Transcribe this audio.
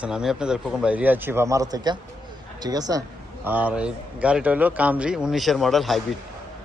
আমি আপনাদের খোকন ভাই রিয়াজ শিফা মারো থেকে, ঠিক আছে। আর এই গাড়িটা হলো কামরি 19-এর মডেল হাইব্রিড।